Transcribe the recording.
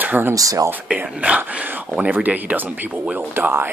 Turn himself in. Oh, and every day he doesn't, people will die.